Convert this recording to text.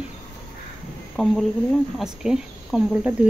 কম্বলগুলো আজকে কম্বলটা ধুয়ে।